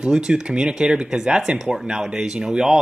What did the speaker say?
Bluetooth communicator, because that's important nowadays. You know, we all